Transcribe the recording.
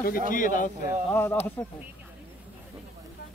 저기 뒤에 나왔어요. 아, 나왔어요.